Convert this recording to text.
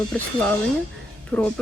Прославлення.